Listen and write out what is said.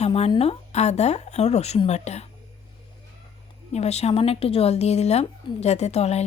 সামান্য আদা ও রসুন বাটা। এবার সামান্য একটু জল দিয়ে দিলাম যাতে তলায়।